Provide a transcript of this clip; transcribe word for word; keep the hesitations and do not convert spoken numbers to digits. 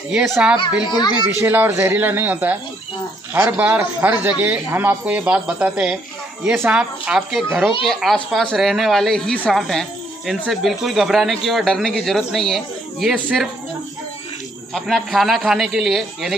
ये सांप बिल्कुल भी विषैला और जहरीला नहीं होता है। हर बार हर जगह हम आपको ये बात बताते हैं, ये सांप आपके घरों के आसपास रहने वाले ही सांप हैं। इनसे बिल्कुल घबराने की और डरने की ज़रूरत नहीं है। ये सिर्फ अपना खाना खाने के लिए यानी।